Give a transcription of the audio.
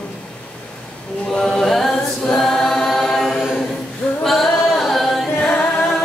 Was blind, but now.